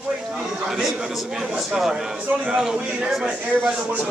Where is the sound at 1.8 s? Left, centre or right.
Centre.